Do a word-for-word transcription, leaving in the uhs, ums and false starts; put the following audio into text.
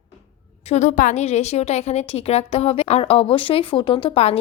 শুধু পানির রেশিওটা এখানে ঠিক রাখতে হবে, আর অবশ্যই ফুটন্ত পানি।